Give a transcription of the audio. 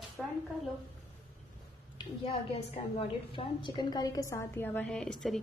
Front का look. यह आ गया इसका एम्ब्रॉयडर्ड फ्रंट, चिकनकारी के साथ दिया हुआ है इस तरीके।